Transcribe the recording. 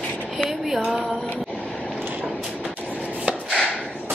Here we are.